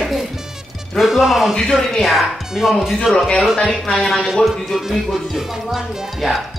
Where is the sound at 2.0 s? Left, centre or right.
Centre.